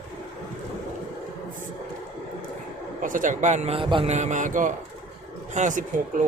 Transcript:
พอจากบ้านมาบางนามาก็56 โล